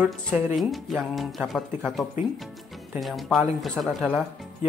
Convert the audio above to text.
Sharing yang dapat 3 topping, dan yang paling besar adalah